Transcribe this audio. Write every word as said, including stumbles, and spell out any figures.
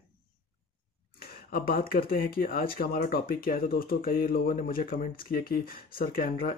अब बात करते हैं कि आज का हमारा टॉपिक क्या है। तो दोस्तों, कई लोगों ने मुझे कमेंट्स किए कि सर कैनरा।